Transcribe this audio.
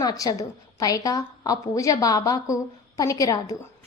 నచ్చదు. పైగా ఆ పూజ బాబాకు పనికిరాదు.